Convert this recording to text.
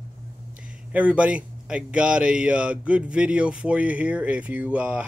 Hey everybody, I got a good video for you here. If you